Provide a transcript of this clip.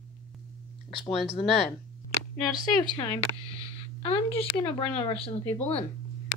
Explains the name. Now, to save time, I'm just gonna bring the rest of the people in.